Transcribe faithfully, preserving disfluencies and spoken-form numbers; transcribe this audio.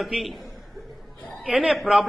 નથી, એને પ્રોબ્લેમ.